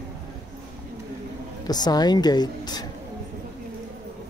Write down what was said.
The Sign Gate.